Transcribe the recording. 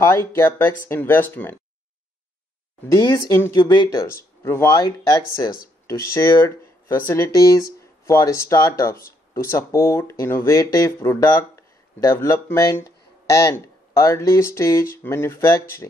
High capex investment. These incubators provide access to shared facilities for startups to support innovative product development and early stage manufacturing.